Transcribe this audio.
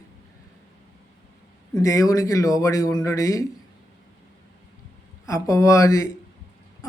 దేవునికి లోబడి ఉండుడి, అపవాది.